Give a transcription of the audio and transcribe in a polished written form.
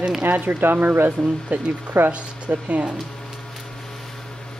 And add your Dammar resin that you've crushed to the pan.